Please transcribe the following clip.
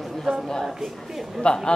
But.